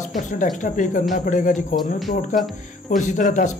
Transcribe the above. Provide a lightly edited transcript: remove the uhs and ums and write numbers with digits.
10% extra पे करना पड़ेगा जी कॉर्नर प्लॉट का, और इसी तरह 10।